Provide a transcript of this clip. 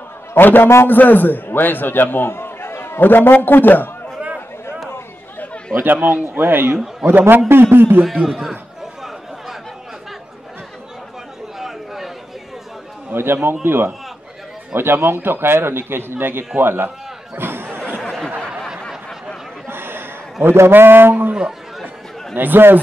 Ojamong Zeze. Where's Ojamong? Ojamong kuja. Ojamong, where are you? Ojamong B B B ndiere kae. Ojamong biwa. Ojamong to kaero nikech ne gikwala. Ojamong Zeze.